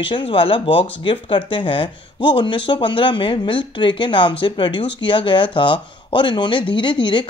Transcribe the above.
वाला box gift करते हैं। वो 1915 में मिल्क ट्रे के नाम से प्रोड्यूस किया गया था और इन्होंने धीरे धीरे।